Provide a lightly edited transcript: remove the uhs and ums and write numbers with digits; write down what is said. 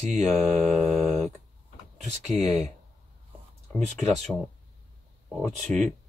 Tout ce qui est musculation au-dessus.